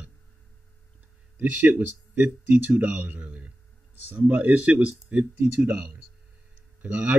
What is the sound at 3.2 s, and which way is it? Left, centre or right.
Speech, right.